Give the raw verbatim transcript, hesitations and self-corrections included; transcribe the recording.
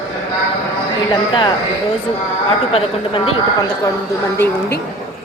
వీళ్ళంతా రోజు అటు పదకొండు మంది, ఇటు పదకొండు మంది ఉండి.